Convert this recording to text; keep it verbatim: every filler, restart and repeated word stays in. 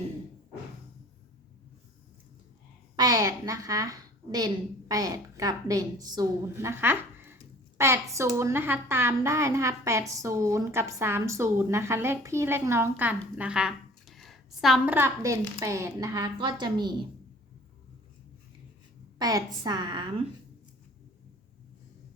แปดนะคะ เด่น แปด กับเด่น ศูนย์ นะคะ แปดศูนย์ นะคะตามได้นะคะ แปดศูนย์ กับ สามศูนย์ นะคะ เลขพี่เลขน้องกันนะคะ สำหรับเด่น แปด นะคะ ก็จะมี แปดสาม